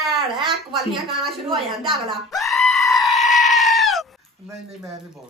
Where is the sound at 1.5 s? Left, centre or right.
Centre.